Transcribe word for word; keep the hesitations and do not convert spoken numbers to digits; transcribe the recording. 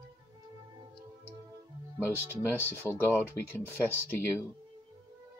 Most merciful God, we confess to you.